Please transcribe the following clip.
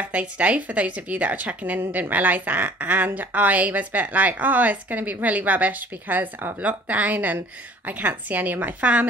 Birthday today, for those of you that are checking in and didn't realise that. And I was a bit like, oh, it's going to be really rubbish because of lockdown and I can't see any of my family.